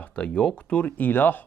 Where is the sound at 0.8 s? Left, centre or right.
Left.